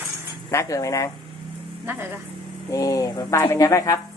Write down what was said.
นักเลยไหมนาง น่าจะ นี่คุณป้าเป็นไงบ้างครับ